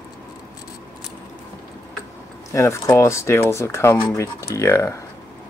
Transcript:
And of course they also come with the